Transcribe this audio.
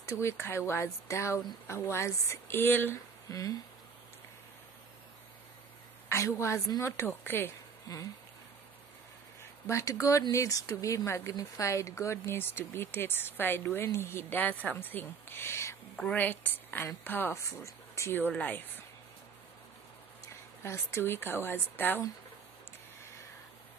Week I was down, I was ill. I was not okay. But God needs to be magnified. God needs to be testified when He does something great and powerful to your life. Last week I was down.